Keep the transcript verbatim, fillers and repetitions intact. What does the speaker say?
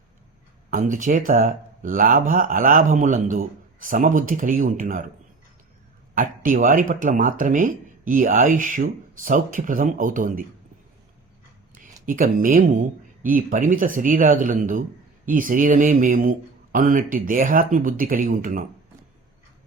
అందుచేత లాభ అలాభములందు సమబుద్ధి కలిగి ఉంటున్నారు. అట్టి వారి పట్ల మాత్రమే ఈ ఆయుష్ సౌఖ్యప్రదం అవుతోంది. ఇక మేము ఈ పరిమిత శరీరాదులందు ఈ శరీరమే మేము అనునట్టి దేహాత్మ బుద్ధి కలిగి ఉంటున్నాం.